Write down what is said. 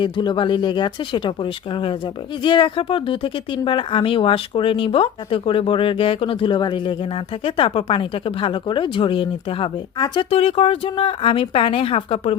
ধুলোবালি লেগে আছে সেটা পরিষ্কার হয়ে যাবে। ভিজিয়ে রাখার পর 2 থেকে 3 বার আমি ওয়াশ করে নিব, যাতে করে বড়ইয়ের গায়ে কোনো ধুলোবালি লেগে না থাকে। তারপর পানিটাকে ভালো করে ঝরিয়ে নিতে হবে। আচার তৈরি করার জন্য আমি প্যানে হাফ কাপ পরিমাণ